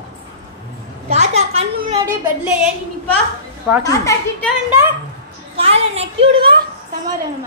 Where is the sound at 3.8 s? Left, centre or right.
Centre.